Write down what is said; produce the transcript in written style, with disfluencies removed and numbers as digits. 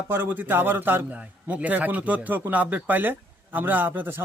পরবর্তীতে আবারও তার মুখ থেকে কোনো তথ্য, কোনো আপডেট পাইলে আমরা আপনাদের।